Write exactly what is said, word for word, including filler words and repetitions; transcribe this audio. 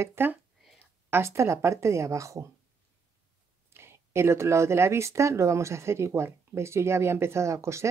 Recta hasta la parte de abajo. El otro lado de la vista lo vamos a hacer igual. ¿Veis? Yo ya había empezado a coser.